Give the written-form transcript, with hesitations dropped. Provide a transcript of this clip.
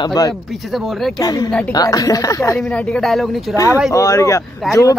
पीछे से बोल रहे हैं carry Minati, carry Minati, carry Minati का डायलॉग नहीं चुराया भाई। और क्या, जो।